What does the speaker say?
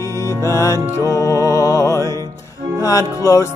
And joy, and close.